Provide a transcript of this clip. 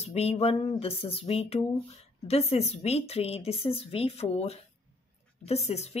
V1, this is V2, this is V3, this is V4, this is V.